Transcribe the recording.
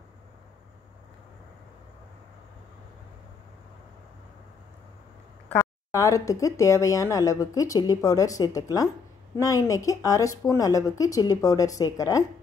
காரத்துக்கு தேவையான அளவுக்கு சில்லி பவுடர் சேர்த்துக்கலாம். நான் இன்றைக்கி அரை ஸ்பூன் அளவுக்கு சில்லி பவுடர் சேர்க்குறேன்.